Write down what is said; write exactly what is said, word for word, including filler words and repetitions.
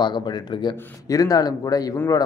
பார்க்கப்பட்டுருக்கு. இருந்தாலும் கூட இவங்களோட.